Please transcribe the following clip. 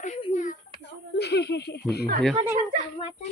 Ya.